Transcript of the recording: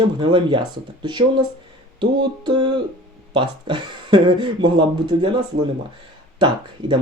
Б гниле м'ясо. Так, то що у нас тут пастка? Могла б бути для нас, але нема. Так, ідемо.